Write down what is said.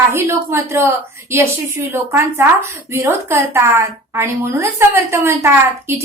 काही लोक मात्र यशस्वी लोकांचा विरोध करतात आणि म्हणूनच समर्थ म्हणतात की.